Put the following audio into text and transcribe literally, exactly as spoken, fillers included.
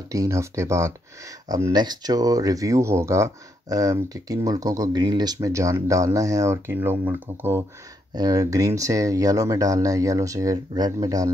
तीन हफ्ते बाद। अब नेक्स्ट जो रिव्यू होगा कि किन मुल्कों को ग्रीन लिस्ट में जान डालना है और किन लोग मुल्कों को ग्रीन से येलो में डालना है, येलो से रेड में डालना।